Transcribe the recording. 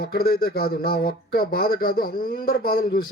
ఒక్కడిదైతే కాదు, నా ఒక్క బాధ కాదు, అందరి బాధలు చూసి.